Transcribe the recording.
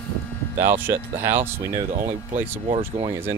Valve shut to the house. We know the only place the water's going is in